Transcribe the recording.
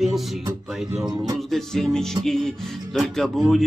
Пенсию пойдем лузгать семечки, только будет.